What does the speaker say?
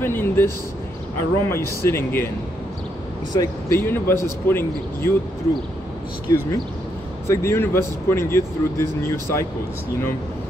Even in this aroma you're sitting in, it's like the universe is putting you through, excuse me, it's like the universe is putting you through these new cycles, you know.